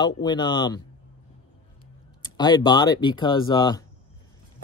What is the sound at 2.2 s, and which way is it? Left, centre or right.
Speech, centre.